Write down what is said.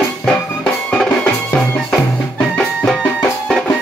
(no speech)